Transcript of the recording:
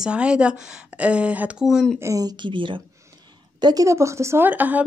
سعادة هتكون كبيرة. ده كده باختصار أهم.